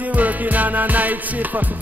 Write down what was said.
Working on a night shift.